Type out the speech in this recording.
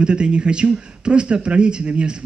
Вот это я не хочу, просто пролейте на меня свой.